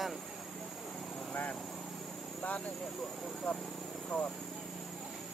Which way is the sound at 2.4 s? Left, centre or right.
Left.